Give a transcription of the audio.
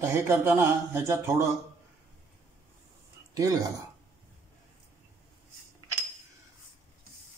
हे करताना ह्याच्यात थोडं तेल घाला.